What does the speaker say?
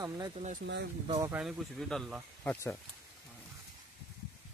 हमने इतना इसमें दवा पानी कुछ भी डाला। अच्छा।